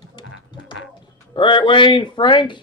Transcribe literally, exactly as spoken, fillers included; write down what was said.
All right, Wayne, Frank.